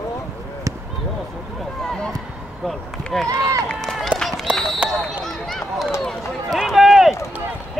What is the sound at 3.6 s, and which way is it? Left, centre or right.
Run, centre.